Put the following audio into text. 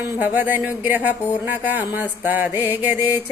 ഭവദനുഗ്രഹപൂർണകാമസ്താദേ ഗതേ.